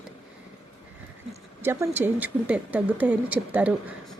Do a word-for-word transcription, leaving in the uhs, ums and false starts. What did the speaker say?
జపం చేయించుకుంటే తగ్గుతాయని చెప్తారు.